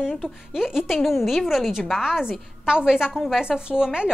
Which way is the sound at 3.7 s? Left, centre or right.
Centre.